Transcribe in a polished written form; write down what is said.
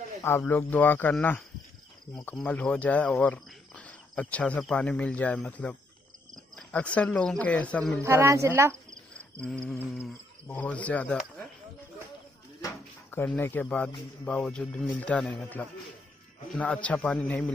आप लोग दुआ करना मुकम्मल हो जाए और अच्छा सा पानी मिल जाए। मतलब अक्सर लोगों के ऐसा मिलता नहीं है, बहुत ज़्यादा करने के बाद बावजूद भी मिलता नहीं, मतलब इतना अच्छा पानी नहीं मिलता।